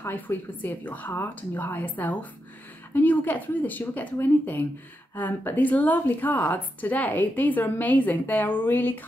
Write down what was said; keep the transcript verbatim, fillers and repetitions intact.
High frequency of your heart and your higher self, and you will get through this. You will get through anything. Um, but these lovely cards today, these are amazing. They are really